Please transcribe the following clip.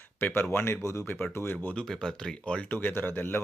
Paper 1 ಇರ್ಬೋದು, paper 2 ಇರ್ಬೋದು, paper 3, all together ಅದೆಲ್ಲ.